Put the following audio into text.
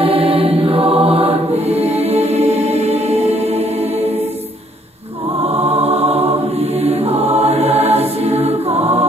In your peace. Call me, Lord, as you call.